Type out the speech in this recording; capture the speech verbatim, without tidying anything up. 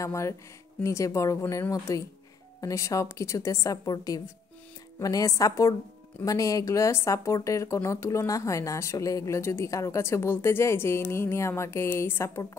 আমার নিজের বড় বোনের মতোই, মানে সব কিছুতে সাপোর্টিভ, মানে সাপোর্ট মানে এগুলো সাপোর্টের কোনো তুলনা হয় না আসলে। এগুলো যদি কারো কাছে বলতে যাই যে ইনি ইনি আমাকে এই সাপোর্ট।